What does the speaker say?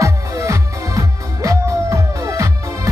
(no speech)